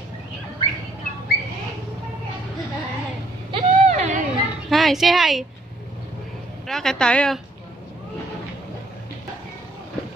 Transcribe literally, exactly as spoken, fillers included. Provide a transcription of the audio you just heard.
Hi, say hi. Tara, tayo.